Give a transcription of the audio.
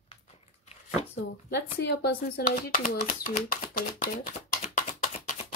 So let's see your person's energy towards you, collective.